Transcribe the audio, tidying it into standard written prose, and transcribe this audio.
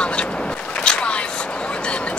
Drive more than.